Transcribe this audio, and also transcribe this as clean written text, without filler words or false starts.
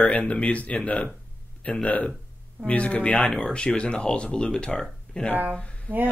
In the music of the Ainur. She was in the halls of Iluvatar, you know. Wow. Yeah.